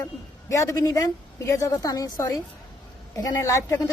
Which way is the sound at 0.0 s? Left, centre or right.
Left.